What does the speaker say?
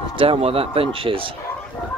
Down where that bench is.